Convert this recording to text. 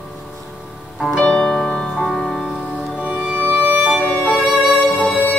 (no speech)